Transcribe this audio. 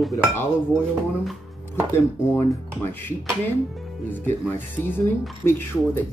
Little bit of olive oil on them. Put them on my sheet pan. Is get my seasoning. Make sure that